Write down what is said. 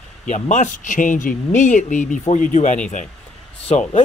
You must change immediately before you do anything. So